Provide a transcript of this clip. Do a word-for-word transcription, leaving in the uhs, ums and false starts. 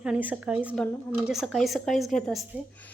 आणि सकाळीच बनव म्हणजे सकाळी सकाळीच घेत असते.